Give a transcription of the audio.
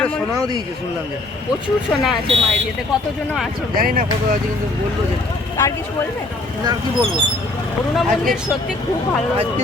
সোনাও দিয়েছে শুনলাম যে। প্রচুর সোনা আছে মায়ের ইয়েতে, কতজন আছে জানি না কত আছে, কিন্তু বললো যে। আর কিছু বলবে? না, আর কি বলবো। করুণা মন্দির সত্যি খুব ভালো। আজকে।